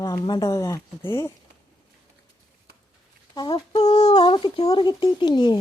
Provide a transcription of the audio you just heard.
അമ്മ ഡോഗാണിത്. അപ്പോ അവക്ക് ചോറ് കിട്ടിയിട്ടില്ലേ?